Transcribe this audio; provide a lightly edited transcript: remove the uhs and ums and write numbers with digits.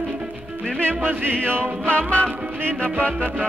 Mimi mwenzio mama ninapata.